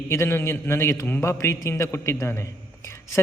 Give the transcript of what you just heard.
ಇದನ್ನು ನನಗೆ ತುಂಬ ಪ್ರೀತಿಯಿಂದ ಕೊಟ್ಟಿದ್ದಾನೆ. ಸರಿ.